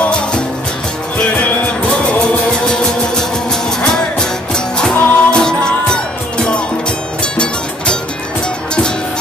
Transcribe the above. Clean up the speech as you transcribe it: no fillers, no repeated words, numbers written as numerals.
Let it roll. Hey, all night long.